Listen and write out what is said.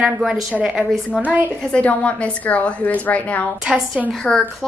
And I'm going to shut it every single night because I don't want Miss Girl, who is right now testing her